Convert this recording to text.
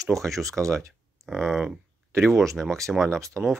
Что хочу сказать. Тревожная максимальная обстановка.